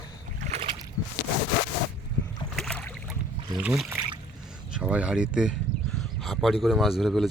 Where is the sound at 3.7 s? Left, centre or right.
Centre.